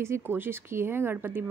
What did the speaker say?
सी कोशिश की है गणपति।